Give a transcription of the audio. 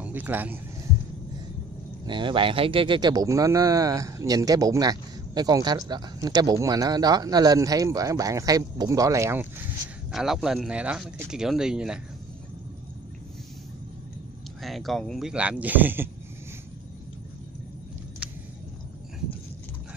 Không biết làm nè mấy bạn thấy cái bụng nó nhìn cái bụng nè, cái con cá đó, cái bụng mà nó đó nó lên, thấy bạn thấy bụng đỏ lè không? À, lóc lên nè đó, cái kiểu nó đi như nè. Hai con cũng biết làm gì.